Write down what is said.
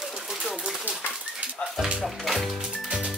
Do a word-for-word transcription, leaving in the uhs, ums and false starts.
벌써 벌써. 아, 아,